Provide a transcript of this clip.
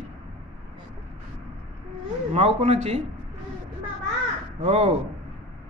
माऊ कोणाची? हो.